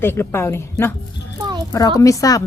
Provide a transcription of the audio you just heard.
เต็กหรือเปล่านี่เนาะ ใช่ เราก็ไม่ทราบ